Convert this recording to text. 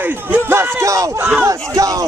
Let's go! Let's go!